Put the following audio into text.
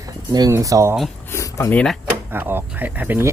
หนึ่งสองฝั่งนี้นะ ออกให้เป็นงี้